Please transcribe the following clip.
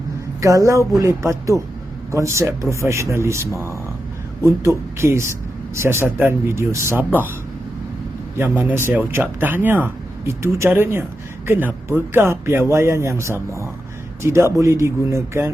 Kalau boleh patuh konsep profesionalisme untuk kes siasatan video Sabah, yang mana saya ucap tahniah, itu caranya. Kenapakah piawaian yang sama tidak boleh digunakan?